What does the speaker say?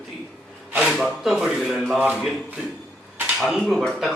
அது பக்த கொடிகளெல்லாம் ஈர்த்து அன்பு வட்ட.